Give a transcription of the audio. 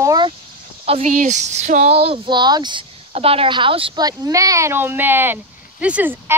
More of these small vlogs about our house, but man, oh man, this is